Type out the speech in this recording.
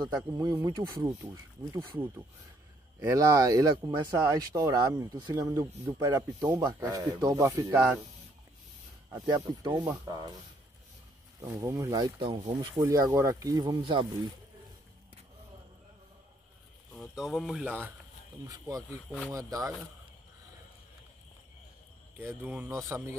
Tá com muito, muito frutos, muito fruto. Ela começa a estourar, menino. Tu se lembra do pé da pitomba? Que as pitombas ficam até a pitomba. Então vamos lá, então. Vamos escolher agora aqui e vamos abrir. Então vamos lá. Estamos aqui com uma adaga, que é do nosso amigo.